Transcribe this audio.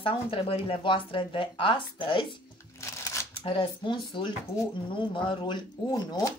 Sau întrebările voastre de astăzi. Răspunsul cu numărul 1.